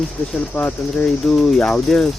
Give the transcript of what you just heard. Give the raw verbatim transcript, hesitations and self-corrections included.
ಸ್ಪೆಷಲ್ಪ ಅಂತಂದರೆ ಇದು ಯಾವುದೇ.